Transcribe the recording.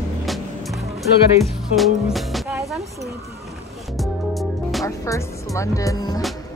Look at these fools. Guys, I'm sleepy. Our first London.